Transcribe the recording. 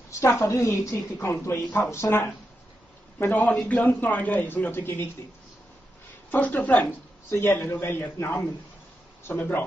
Skaffade ni Twitterkonto i pausen här? Men då har ni glömt några grejer som jag tycker är viktigt. Först och främst så gäller det att välja ett namn som är bra.